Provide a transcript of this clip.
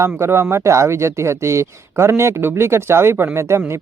કામ કરવા માટે આવી જતી હતી. ઘરની એક ડુપ્લિકેટ ચાવી પણ મેં તેમની.